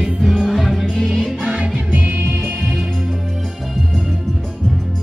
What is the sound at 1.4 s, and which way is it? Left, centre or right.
Music, right.